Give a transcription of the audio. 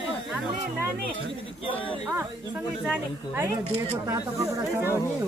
हामीले लाने सँगै जाने है। दिएको तातो कपडा छ भने।